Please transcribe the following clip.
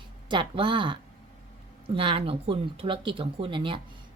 จัดว่า งานของคุณธุรกิจของคุณอันเนี้ย